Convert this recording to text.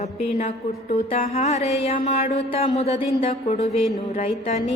ಕಬ್ಬಿಣ ಕುಟ್ಟುತ್ತ ಹಾರೆಯ ಮಾಡುತ್ತ ಮುದದಿಂದ ಕೊಡುವೆನು ರೈತನಿಗೆ.